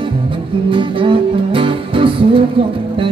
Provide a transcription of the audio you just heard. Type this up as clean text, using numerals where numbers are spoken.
Parang kilig na ang puso ko.